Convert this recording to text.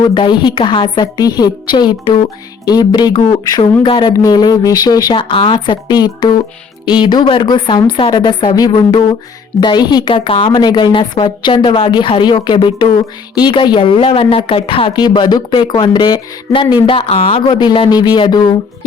ದೈಹಿಕ ಆಸಕ್ತಿ ಹೆಚ್ಚೇ ಇತ್ತು. ಇಬ್ರಿಗೂ ಶೃಂಗಾರದ ಮೇಲೆ ವಿಶೇಷ ಆಸಕ್ತಿ ಇತ್ತು. ಇದುವರೆಗೂ ಸಂಸಾರದ ಸವಿ ಉಂಡು ದೈಹಿಕ ಕಾಮನೆಗಳನ್ನ ಸ್ವಚ್ಛಂದವಾಗಿ ಹರಿಯೋಕೆ ಬಿಟ್ಟು ಈಗ ಎಲ್ಲವನ್ನ ಕಟ್ಹಾಕಿ ಬದುಕಬೇಕು ಅಂದ್ರೆ ನನ್ನಿಂದ ಆಗೋದಿಲ್ಲ ನಿವಿ ಅದು.